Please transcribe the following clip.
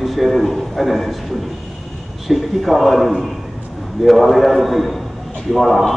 చేశారు అని అనిపిస్తుంది. శక్తి కావాలి, దేవాలయాలు ఉన్నాయి. ఇవాళ.